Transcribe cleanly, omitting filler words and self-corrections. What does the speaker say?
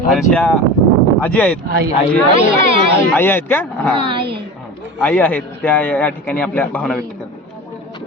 आणि त्या आजी आहेत, आई आहेत का? हा, आई आहेत त्या या ठिकाणी आपल्या भावना व्यक्त करतात.